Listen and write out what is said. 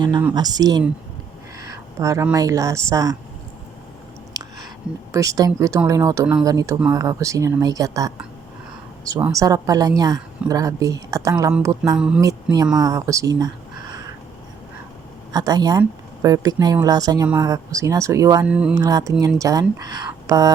Ng asin para may lasa. First time ko itong linuto ng ganito, mga kakusina, na may gata. So ang sarap pala niya, grabe. At ang lambot ng meat niya, mga kakusina. At ayan, perfect na yung lasa niya, mga kakusina. So iwan natin yan dyan.